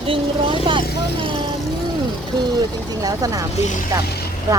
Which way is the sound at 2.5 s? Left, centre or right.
Centre.